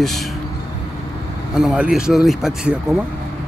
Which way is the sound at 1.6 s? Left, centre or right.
Centre.